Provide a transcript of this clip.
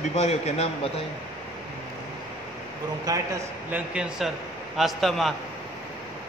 बीमारियों के नाम बताएं। Bronchitis, lung cancer, asthma.